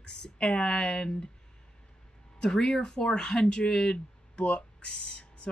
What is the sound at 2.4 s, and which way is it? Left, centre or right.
Speech, left.